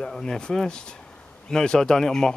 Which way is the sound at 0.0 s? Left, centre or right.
Centre.